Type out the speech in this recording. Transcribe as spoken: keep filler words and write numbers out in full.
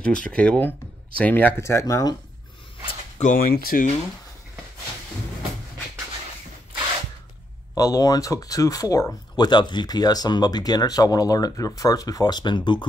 Transducer cable, same YakAttack mount, going to a Lowrance Hook two four without the G P S. I'm a beginner, so I want to learn it first before I spend buku.